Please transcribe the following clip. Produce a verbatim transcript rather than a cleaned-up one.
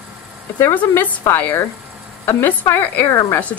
If there was a misfire, a misfire error message